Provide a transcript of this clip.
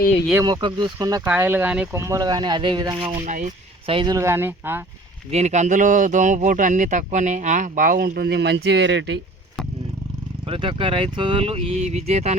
ఏ మొక్కకు చూసుకున్న కాయలు కానీ కొమ్మలు కానీ అదే విధంగా ఉన్నాయి, సైజులు కానీ. దీనికి అందులో దోమపోటు అన్నీ తక్కువనే, బాగుంటుంది, మంచి వెరైటీ. ప్రతి ఒక్క రైతు సోదరులు ఈ విజేత.